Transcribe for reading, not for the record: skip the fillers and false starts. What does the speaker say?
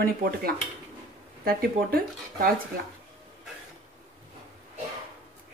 பண்ணி போட்டுக்கலாம். தட்டி போட்டு தாளிச்சிக்கலாம்.